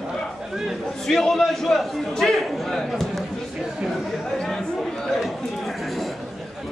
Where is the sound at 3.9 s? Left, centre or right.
Centre.